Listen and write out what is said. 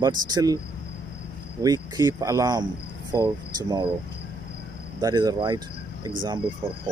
But still we keep alarm for tomorrow. That is a right example for hope.